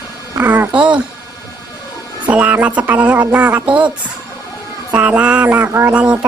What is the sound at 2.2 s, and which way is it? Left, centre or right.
Speech, centre.